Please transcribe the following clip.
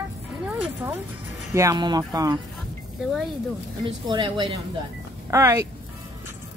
You on your phone? Yeah, I'm on my phone. Then what are you doing? Let me just go that way, then I'm done. All right.